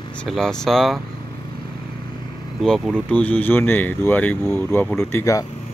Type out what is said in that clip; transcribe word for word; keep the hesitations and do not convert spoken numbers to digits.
Selasa dua puluh tujuh Juni dua ribu dua puluh tiga.